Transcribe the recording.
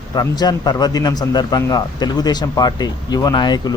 రంజాన్ పర్వదినం సందర్భంగా తెలుగుదేశం పార్టీ యువ నాయకులు.